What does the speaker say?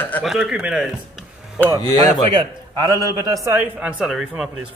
Watch how creamy that is. Oh, and I forget, add a little bit of chive and celery for my place.